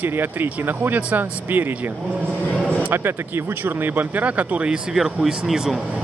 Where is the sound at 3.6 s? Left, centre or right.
Right.